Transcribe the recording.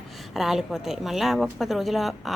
రాలిపోతాయి. మళ్ళీ ఒక 10 రోజులు.